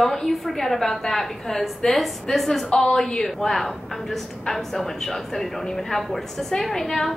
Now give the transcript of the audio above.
Don't you forget about that, because this is all you. Wow, I'm so in shock that I don't even have words to say right now.